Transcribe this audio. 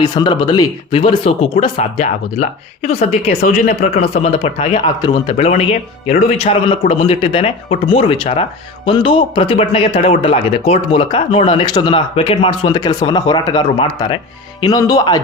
ಈ ಸಂದರ್ಭದಲ್ಲಿ ವಿವರಿಸೋಕ್ಕೂ ಕೂಡ ಸಾಧ್ಯ ಆಗೋದಿಲ್ಲ. ಇದು ಸದ್ಯಕ್ಕೆ ಸೌಜನ್ಯ ಪ್ರಕರಣ ಸಂಬಂಧಪಟ್ಟ ಹಾಗೆ ಆಗ್ತಿರುವಂಥ ಬೆಳವಣಿಗೆ. ಎರಡು ವಿಚಾರವನ್ನು ಕೂಡ ಮುಂದಿಟ್ಟಿದ್ದೇನೆ, ಒಟ್ಟು ಮೂರು ವಿಚಾರ. ಒಂದು, ಪ್ರತಿಭಟನೆಗೆ ತಡೆ ಒಡ್ಡಲಾಗಿದೆ ಕೋರ್ಟ್ ಮೂಲಕ. ನೋಡೋಣ, ನೆಕ್ಸ್ಟ್ ಅದನ್ನು ವೆಕೆಟ್ ಮಾಡಿಸುವಂಥ ಕೆಲಸವನ್ನು ಹೋರಾಟಗಾರರು ಮಾಡ್ತಾರೆ. ಇನ್ನೊಂದು, ಆ